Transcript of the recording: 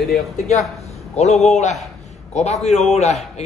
TD Acoustic nhá. Có logo này, có mã QR này.